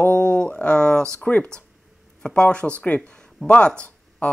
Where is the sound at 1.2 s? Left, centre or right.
Left.